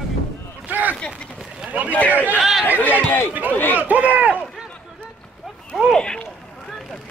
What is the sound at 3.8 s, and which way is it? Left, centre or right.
Speech, right.